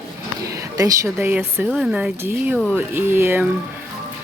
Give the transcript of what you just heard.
Те, що дає сили, надію і.